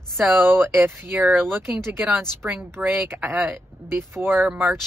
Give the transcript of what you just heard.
So if you're looking to get on spring break before March